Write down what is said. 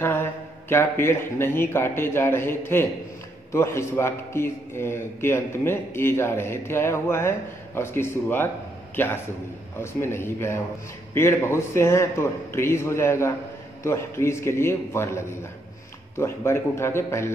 है, क्या पेड़ नहीं काटे जा रहे थे? तो इस वाक्य के अंत में ए जा रहे थे आया हुआ है और उसकी शुरुआत क्या से हुई और उसमें नहीं भी आया हुआ। पेड़ बहुत से हैं तो ट्रीज हो जाएगा, तो ट्रीज के लिए वर लगेगा, तो वर को उठा के पहले।